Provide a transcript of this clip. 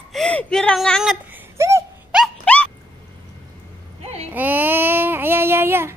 Girang banget. Sini. Ayo, ayo, ayo.